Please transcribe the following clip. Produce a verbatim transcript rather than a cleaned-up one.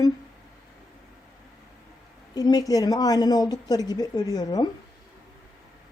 İlmeklerimi aynen oldukları gibi örüyorum.